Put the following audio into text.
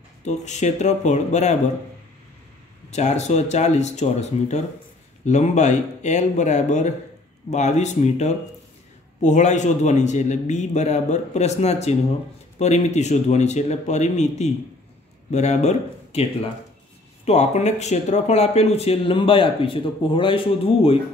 તો ક્ષેત્રફળ બરાબર 440 ચોરસ મીટર, લંબાઈ એલ બરાબર 22 મીટર, પહોળાઈ શોધવાની છે એટલે બી બરાબર પ્રશ્નાર્થ ચિહ્ન, પરિમિતિ શોધવાની છે એટલે પરિમિતિ બરાબર કેટલા? તો આપણને ક્ષેત્રફળ આપેલું છે, લંબાઈ આપી છે, તો પહોળાઈ શોધવું હોય.